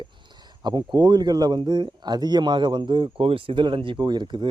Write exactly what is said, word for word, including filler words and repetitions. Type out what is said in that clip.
அப்போ கோவில்களில் வந்து அதிகமாக வந்து கோவில் சிதிலடைஞ்சு போய் இருக்குது.